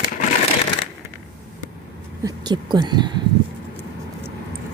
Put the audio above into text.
เก็บก่อน